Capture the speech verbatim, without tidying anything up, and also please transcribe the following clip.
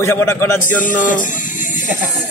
বোঝাপড়া করার জন্য।